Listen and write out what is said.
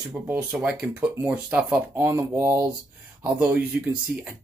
Super Bowl so I can put more stuff up on the walls. Although, as you can see, I